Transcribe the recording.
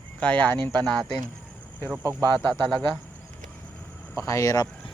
Kayanin pa natin. Pero pag bata talaga, pakahirap.